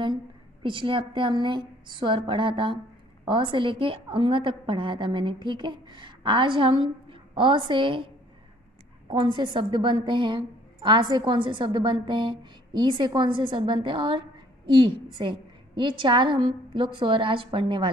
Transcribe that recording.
पिछले हफ्ते हमने स्वर पढ़ा था, अ से लेके अंग तक पढ़ाया था मैंने, ठीक है। आज हम अ से कौन से शब्द बनते हैं, आ से कौन से शब्द बनते हैं, ई से कौन से शब्द बनते हैं और ई से, ये चार हम लोग स्वर आज पढ़ने वाले।